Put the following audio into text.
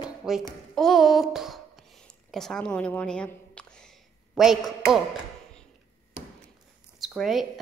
Wake up. Guess I'm the only one here. Wake up. It's great.